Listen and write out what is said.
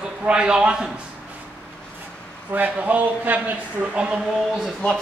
Got great items throughout the whole cabinet, on the walls, there's lots.